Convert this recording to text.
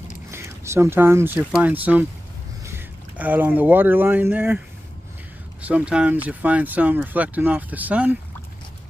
Sometimes you find some out on the water line there. Sometimes you find some reflecting off the sun.